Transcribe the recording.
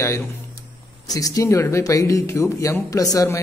ஆயிரும். 16 divide by pi d cube m plus or.